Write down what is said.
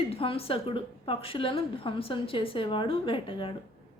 ధ్వంసకుడు, పక్షులను ధ్వంసం చేసేవాడు, వేటగాడు.